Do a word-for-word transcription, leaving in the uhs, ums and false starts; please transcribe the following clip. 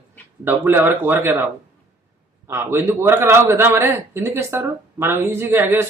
డబ్బులు ఎవరికి ఊరకే రావు. ఆ, ఎందుకు ఊరక రావు కదా, మరే ఎందుకు ఇస్తారు? మనం ఈజీగా ఎగేసి.